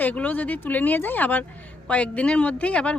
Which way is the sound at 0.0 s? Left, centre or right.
Centre.